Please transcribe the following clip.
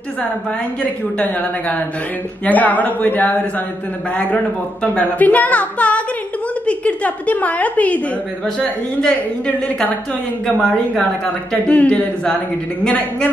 സാധനം ഭയങ്കര ക്യൂട്ടാണ് ഞങ്ങളെന്നെ കാണാൻ. ഞങ്ങൾ അവിടെ പോയിട്ട് ആ ഒരു സമയത്ത് ബാക്ക്ഗ്രൗണ്ട് മൊത്തം വെള്ളം. പിന്നാണ് അപ്പൊ ആകെ 2-3 പിക്ക് എടുത്തു. അപ്പത്തേ മഴ പെയ്ത്. പക്ഷെ ഇതിന്റെ ഉള്ളിൽ കറക്റ്റ് നോക്കി ഞങ്ങൾക്ക് മഴയും കാണാം. കറക്റ്റ് ആയിട്ട് ഡീറ്റെയിൽ ആയിട്ട് സാധനം കിട്ടിയിട്ട് ഇങ്ങനെ ഇങ്ങനെ.